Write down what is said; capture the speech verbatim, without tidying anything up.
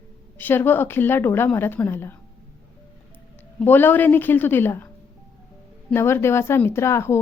शर्व अखिलला डोळा मारत म्हणाला. बोलव रे निखिल तू तिला. नवरदेवाचा मित्र आहो.